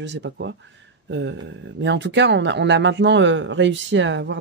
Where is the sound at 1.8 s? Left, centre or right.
Right.